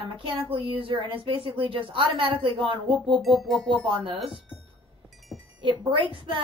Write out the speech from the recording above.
A mechanical user, and it's basically just automatically going whoop, whoop, whoop, whoop, whoop on those. It breaks them.